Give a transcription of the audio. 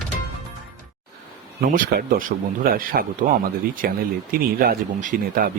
নমস্কার দর্শক বন্ধুরা, স্বাগত আমাদের এই চ্যানেলে। তিনি রাজবংশী নেতা।